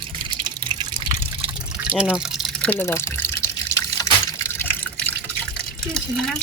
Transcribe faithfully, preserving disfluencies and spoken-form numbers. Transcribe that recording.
এ নাও, ফেলে দাও।